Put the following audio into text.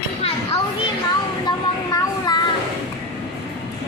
หันเอาที่เมาระวังเมาลา